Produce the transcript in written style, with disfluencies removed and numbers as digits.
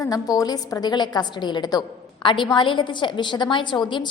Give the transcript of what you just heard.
നിന്നും പോലീസ് പ്രതികളെ കസ്റ്റഡിയിലെടുത്തു. അടിമാലിയിലെത്തിച്ച് വിശദമായി ചോദ്യം.